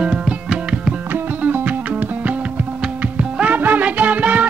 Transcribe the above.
Papa Madiambal.